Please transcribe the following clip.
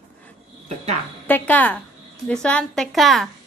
Tekka. Tekka. This one tekka.